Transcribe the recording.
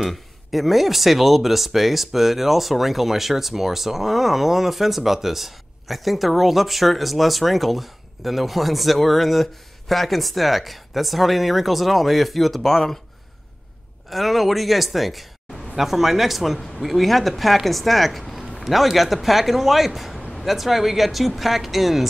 It may have saved a little bit of space, but it also wrinkled my shirts more, so I don't know, I'm a little on the fence about this. I think the rolled up shirt is less wrinkled than the ones that were in the pack and stack. That's hardly any wrinkles at all, maybe a few at the bottom. I don't know, what do you guys think? Now for my next one, we had the pack and stack. Now we got the pack and wipe. That's right, we got two pack-ins.